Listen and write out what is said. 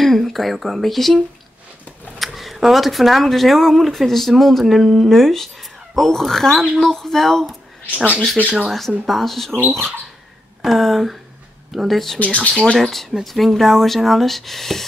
Kan je ook wel een beetje zien. Maar wat ik voornamelijk dus heel erg moeilijk vind is de mond en de neus. Ogen gaan nog wel. Nou is dit wel echt een basisoog. Want dit is meer gevorderd met wenkbrauwen en alles.